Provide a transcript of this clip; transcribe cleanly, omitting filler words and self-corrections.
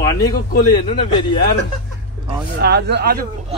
भनेको कसले हेर्नु न फेरि यार। आज।